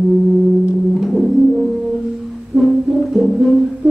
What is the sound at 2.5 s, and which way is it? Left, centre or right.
Music, centre.